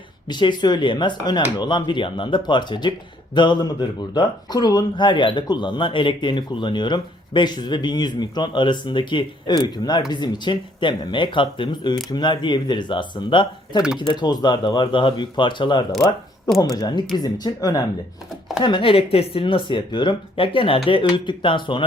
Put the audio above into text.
Bir şey söyleyemez. Önemli olan bir yandan da parçacık dağılımıdır burada. Kuruv'un her yerde kullanılan eleklerini kullanıyorum. 500 ve 1100 mikron arasındaki öğütümler bizim için demlemeye kattığımız öğütümler diyebiliriz aslında. Tabii ki de tozlar da var, daha büyük parçalar da var. Bu homojenlik bizim için önemli. Hemen elek testini nasıl yapıyorum? Ya genelde öğüttükten sonra